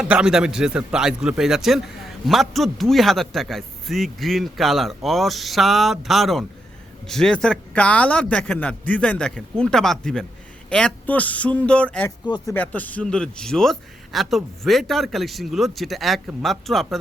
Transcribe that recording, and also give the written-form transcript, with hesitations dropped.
দামি দামি ড্রেসের প্রাইসগুলো পেয়ে যাচ্ছেন মাত্র 2000 টাকায়। Sea green colour, অসাধারণ ড্রেসের কালার দেখেন না, ডিজাইন দেখেন, কোনটা বাদ দিবেন? এত সুন্দর এক্সক্লুসিভ, এত সুন্দর জোস, এত বেটার কালেকশনগুলো, যেটা একমাত্র আপনাদের।